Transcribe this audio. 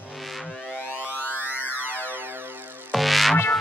(no speech)